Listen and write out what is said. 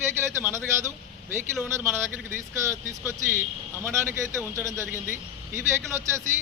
Vehicle అయితే మనది కాదు, వెహికల్ ఓనర్ మన దగ్గరికి తీసుకొచ్చి అమ్మడానికి అయితే ఉంచడం జరిగింది. ఈ వెహికల్ వచ్చేసి